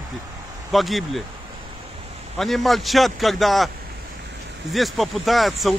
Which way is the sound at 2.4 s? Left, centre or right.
Centre.